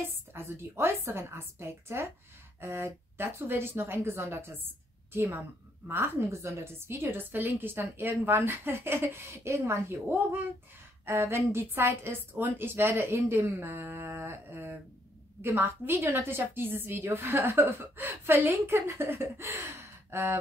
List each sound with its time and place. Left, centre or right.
0.3 s a woman's voice: right